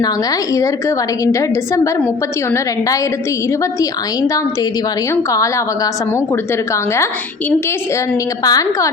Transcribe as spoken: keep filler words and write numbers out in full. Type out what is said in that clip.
இதற்கு வருகின்ற டிசம்பர் முப்பத்தி ஒன்று ரெண்டாயிரத்தி இருபத்தி ஐந்தாம் தேதி வரையும் கால அவகாசமும் கொடுத்துருக்காங்க. இன்கேஸ் நீங்கள் பேன் கார்டு.